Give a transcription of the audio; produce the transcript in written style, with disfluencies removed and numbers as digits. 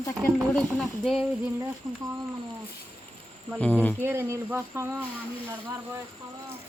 కింద ఊడేసినాక దేవి దీనిలో వేసుకుంటాము మనం. మళ్ళీ దీనికి ఏరే నీళ్ళు పోస్తాము, ఆ నీళ్ళు ఆడ బార పోస్తాము.